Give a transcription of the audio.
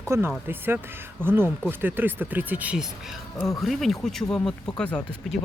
Переконатися. Гном коштує 336 гривень. Хочу вам от показати. Сподіваюся,